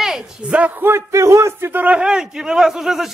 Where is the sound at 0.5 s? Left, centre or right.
Right.